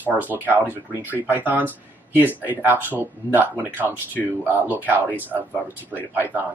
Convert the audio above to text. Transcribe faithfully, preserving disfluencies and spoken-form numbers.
Far as localities with green tree pythons. He is an absolute nut when it comes to uh, localities of uh, reticulated pythons.